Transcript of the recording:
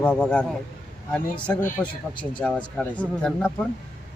बाबा गांगल आणि सगळे पशुपक्ष्यांचे आवाज काढायचे, त्यांना पण.